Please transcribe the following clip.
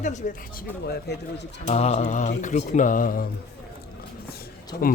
집에 다 집인 거예요. 베드로 집, 장로 집, 개인 집. 그렇구나.